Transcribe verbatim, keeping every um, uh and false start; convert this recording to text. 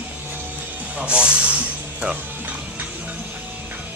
Come on. Oh.